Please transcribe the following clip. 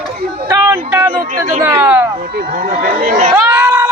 টান টান উত্তেজনা।